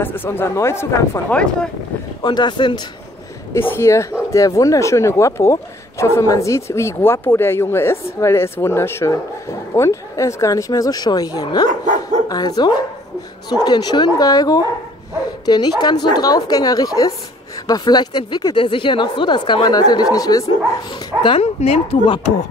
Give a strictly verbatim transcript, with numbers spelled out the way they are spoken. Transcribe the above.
Das ist unser Neuzugang von heute und das sind, ist hier der wunderschöne Guapo. Ich hoffe, man sieht, wie guapo der Junge ist, weil er ist wunderschön. Und er ist gar nicht mehr so scheu hier, ne? Also, such dir einen schönen Galgo, der nicht ganz so draufgängerig ist. Aber vielleicht entwickelt er sich ja noch so, das kann man natürlich nicht wissen. Dann nehmt Guapo.